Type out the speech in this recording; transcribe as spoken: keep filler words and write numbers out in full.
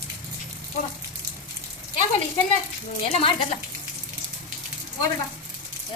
ಹೋಗ. ಯಾಕಲ್ಲಿ ಇಷ್ಟೆಲ್ಲ ಎಲ್ಲ ಮಾಡಿ ಗದ್ಲ. ಹೋಗ್ಬಿಡ್ ಬಾ.